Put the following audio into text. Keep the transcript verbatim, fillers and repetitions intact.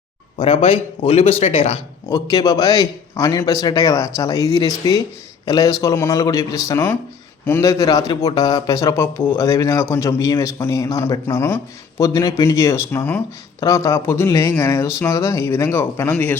ఒరే అబ్బాయి, only పెసరట్టేరా? Okay బాబాయ్, ఆనియన్ పెసరట్టే కదా, చాలా ఈజీ రెసిపీ. ఎలా చేసుకోవాలో మనల్ని కూడా చూపిస్తాను. ముందైతే రాత్రిపూట పెసరపప్పు అదేవిధంగా కొంచెం బియ్యం వేసుకొని నానబెట్టుకున్నాను. పొద్దున్నే పిండి చేసుకున్నాను. తర్వాత పొద్దున్న లేయంగానే చూస్తున్నావు కదా, ఈ విధంగా ఒక పెనం తీసేసుకున్నాను.